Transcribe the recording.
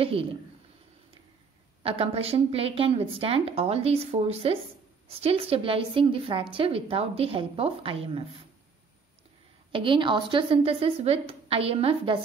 Healing. A compression plate can withstand all these forces, still stabilizing the fracture without the help of IMF. Again, osteosynthesis with IMF does